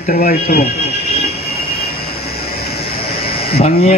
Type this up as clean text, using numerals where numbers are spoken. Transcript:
ഉത്തരവാദിത്വവും ഭംഗിയായി.